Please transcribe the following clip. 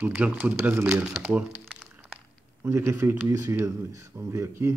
Do junk food brasileiro, sacou? Onde é que é feito isso, Jesus? Vamos ver aqui.